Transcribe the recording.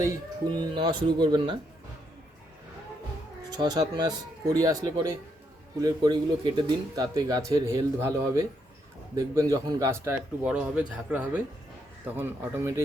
এই ফুল নেওয়া শুরু করবেন না। 6-7 মাস কড়ি আসলে পরে ফুলের কড়িগুলো কেটে দিন, তাতে গাছের হেলথ ভালো হবে। দেখবেন যখন গাছটা একটু বড় হবে, ঝাঁকড়া হবে, তখন অটোমেটিক।